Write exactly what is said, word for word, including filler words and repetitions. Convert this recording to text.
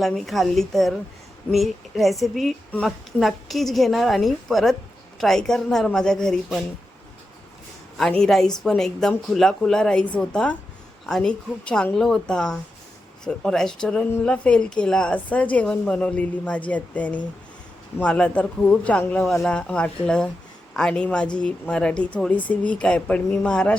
मी खाल्ली तर मी रेसिपी मग नक्कीच घेणार आणि परत ट्राय करणार माझ्या घरी पण. आणि राईस पण एकदम खुला खुला राईस होता आणि खूप चांगलं होता. रेस्टॉरंटला फेल केला असं जेवण बनवलेली माझी आत्यानी. मला तर खूप चांगलं मला वाटलं. आणि माझी मराठी थोडीशी वीक आहे, पण मी महाराष्ट्र.